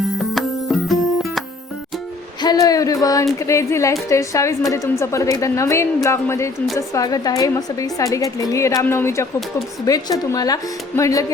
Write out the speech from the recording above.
Hello everyone, crazy lifestyle श्रावीजमध्ये तुमचं परत एकदा नवीन ब्लॉगमध्ये तुमचं स्वागत आहे. मस्तपैकी साडी घातलेली आहे. रामनवमीच्या खूप खूप शुभेच्छा तुम्हाला. म्हटलं की.